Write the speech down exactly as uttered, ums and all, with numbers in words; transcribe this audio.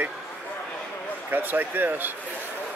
Cuts like this.